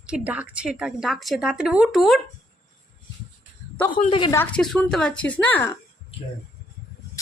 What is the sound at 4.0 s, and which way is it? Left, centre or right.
Speech, left.